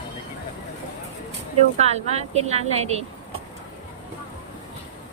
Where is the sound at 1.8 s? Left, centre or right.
Right.